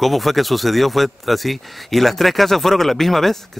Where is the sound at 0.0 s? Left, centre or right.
Centre.